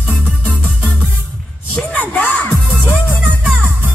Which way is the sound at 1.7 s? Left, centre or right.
Left.